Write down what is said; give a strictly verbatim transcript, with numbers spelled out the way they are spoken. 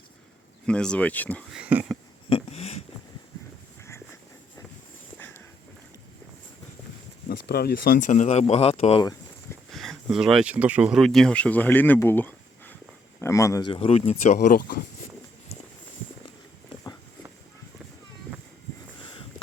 Незвично. Насправді сонця не так багато, але зважаючи на те, що в грудні його ще взагалі не було. Я маю на увазі в грудні цього року.